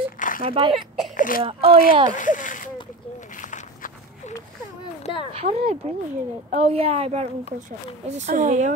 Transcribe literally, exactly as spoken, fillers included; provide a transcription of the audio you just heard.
My bike. Yeah. Oh yeah. How did I bring it here then? Oh yeah, I brought it from Cool Shop. Is this a video?